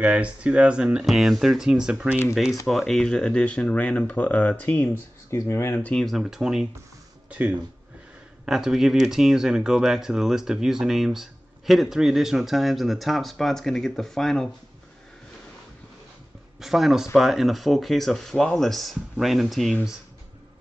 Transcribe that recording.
Guys, 2013 Supreme Baseball Asia Edition random teams, excuse me, random teams number 22. After we give you your teams, we're going to go back to the list of usernames, hit it 3 additional times, and the top spot's going to get the final spot in the full case of flawless random teams.